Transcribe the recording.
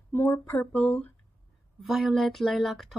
More purple, violet, lilac.